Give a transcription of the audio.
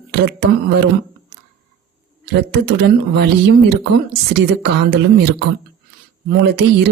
இரத்தம் வரும். இரத்தத்துடன் வலியும் இருக்கும், சிறிது காந்தலும் இருக்கும். மூலத்தை இரு